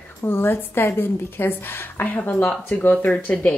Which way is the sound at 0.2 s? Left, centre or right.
Left.